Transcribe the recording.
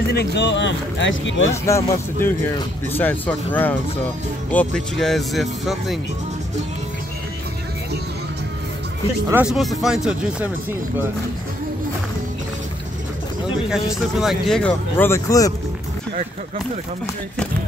Gonna go ice skating. There's not much to do here besides fuck around, so we'll update you guys if something. I'm not supposed to find until June 17th, but let me catch you slipping like Diego. Roll the clip. All right, come to the commentary.